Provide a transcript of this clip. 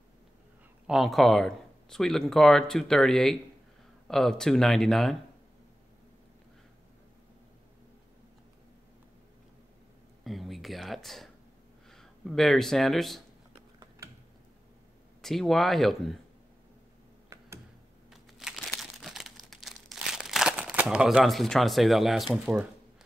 On card. Sweet looking card, 238 of 299. And we got Barry Sanders, T.Y. Hilton. I was honestly trying to save that last one for